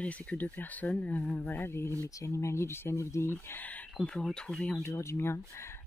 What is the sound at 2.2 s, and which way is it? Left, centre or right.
Speech, left.